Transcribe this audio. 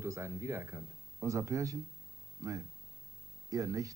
Fotos einen wiedererkannt? Unser Pärchen? Nee, ihr nicht.